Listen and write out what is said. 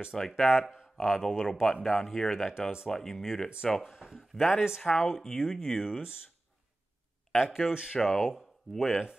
Just like that. The little button down here that does let you mute it. So that is how you use Echo Show with